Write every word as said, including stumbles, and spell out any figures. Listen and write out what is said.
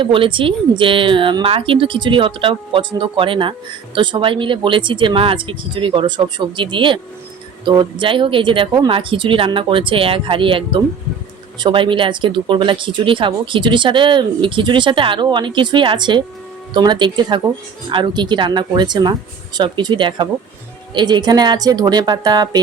বলেছি যে মা কিন্তু খিচুড়ি অতটা পছন্দ করে না, তো সবাই মিলে বলেছি যে মা আজকে খিচুড়ি করো সব সবজি দিয়ে। তো যাই হোক, এই যে দেখো মা খিচুড়ি রান্না করেছে এক হাঁড়ি একদম। সবাই মিলে আজকে দুপুরবেলা খিচুড়ি খাবো। খিচুড়ির সাথে খিচুড়ির সাথে আরও অনেক কিছুই আছে, তোমরা দেখতে থাকো আরও কী কী রান্না করেছে মা, সব কিছুই দেখাবো। এই যে এখানে আছে ধনে পাতা।